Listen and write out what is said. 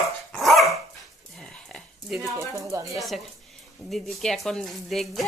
হ্যাঁ হ্যাঁ, দিদিকে এখন গন্ধ, দিদিকে এখন দেখবে।